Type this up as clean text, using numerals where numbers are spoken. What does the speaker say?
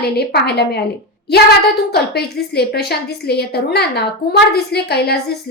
आलेले पाहायला मिळाले. या वादातून कल्पेश दिसले, प्रशांत दिसले या तरुणांना कुमार दिसले, कैलास दिसले.